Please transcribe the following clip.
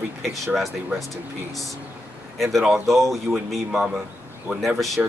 Picture as they rest in peace. And that although you and me, Mama, will never share